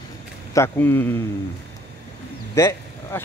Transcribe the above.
Tá com 10, acho.